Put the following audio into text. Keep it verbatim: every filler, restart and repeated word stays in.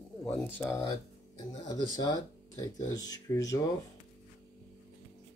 One side and the other side. Take those screws off.